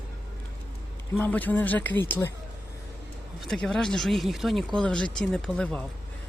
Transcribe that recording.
І, мабуть, вони вже квітли. Таке враження, що їх ніхто ніколи в житті не поливав.